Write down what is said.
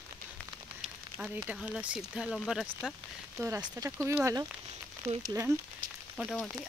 আর এটা হলো সিদ্ধা লম্বা রাস্তা। তো রাস্তাটা খুবই ভালো, খুবই প্লেন মোটামুটি।